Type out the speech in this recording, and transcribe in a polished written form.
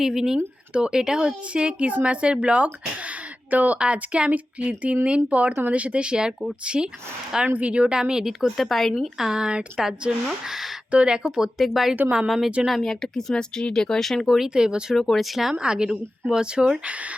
Evening. তো এটা হচ্ছে ক্রিসমাসের ব্লগ। তো আজকে আমি 3 দিন পর তোমাদের সাথে শেয়ার করছি, কারণ ভিডিওটা আমি এডিট করতে পারিনি আর তার জন্য। তো দেখো, প্রত্যেকবারই তো মামামের জন্য আমি একটা Christmas tree decoration করি, তো এবছরও করেছিলাম। আগের বছর।